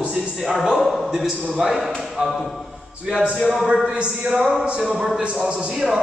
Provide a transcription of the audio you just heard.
Since they are both divisible by 2. So we have 0 over 2 is 0, 0 over 2 is also 0.